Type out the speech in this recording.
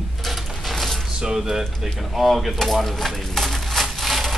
so that they can all get the water that they need.